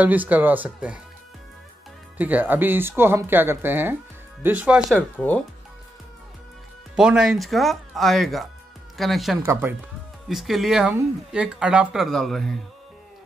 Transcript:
Service करवा सकते हैं। ठीक है, अभी इसको हम क्या करते हैं, डिशवॉशर को 0.75 इंच का आएगा कनेक्शन का पाइप, इसके लिए हम एक अडाप्टर डाल रहे हैं।